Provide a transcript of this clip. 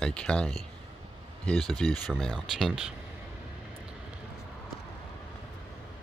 Okay, here's the view from our tent.